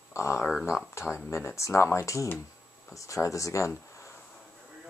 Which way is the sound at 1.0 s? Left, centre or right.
Left.